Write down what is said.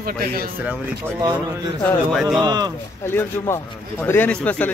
भाई अस्सलाम वालेकुम। اليوم جمعة، برياني special.